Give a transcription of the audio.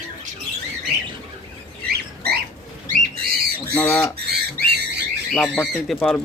আপনারা লাভবার্ড নিতে পারবেন।